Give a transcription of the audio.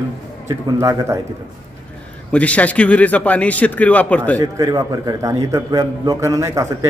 चिटकून लागत आहे तिथं. म्हणजे शासकीय विहिरीचं पाणी शेतकरी वापरतोय. शेतकरी वापर करत आणि इथं लोकांना नाही का असं.